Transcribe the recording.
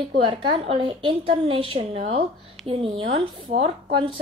Dikeluarkan oleh International Union for